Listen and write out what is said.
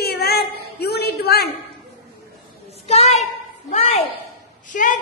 Unit 1. Sky by Sheikh.